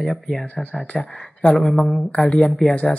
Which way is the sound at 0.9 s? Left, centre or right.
Left.